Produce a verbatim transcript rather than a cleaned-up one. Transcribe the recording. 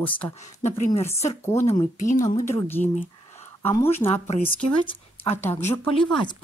Роста, например, с цирконом, эпином и другими. А можно опрыскивать, а также поливать.